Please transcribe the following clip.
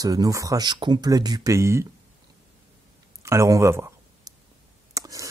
Naufrage complet du pays. Alors on va voir.